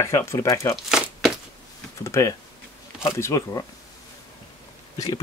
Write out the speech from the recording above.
Back up for the backup for the pair. Hope these work alright. Let's get a